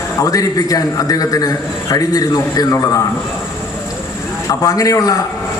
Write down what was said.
അവതരിപ്പിക്കാൻ അദ്ദേഹത്തിന് കഴിഞ്ഞിരുന്നു എന്നുള്ളതാണ്. അപ്പം അങ്ങനെയുള്ള